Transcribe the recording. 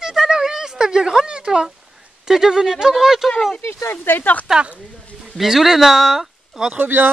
Aloïs, t'as bien grandi toi. T'es devenu tout gros et tout blanc. Dépêche-toi, vous êtes en retard. Bisous Léna, rentre bien.